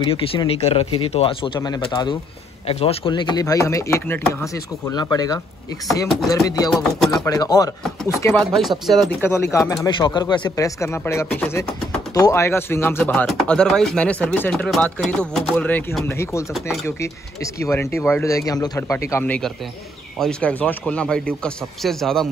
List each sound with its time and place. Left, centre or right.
0.0 s speech: left; by 9.1 s centre
9.5 s speech: centre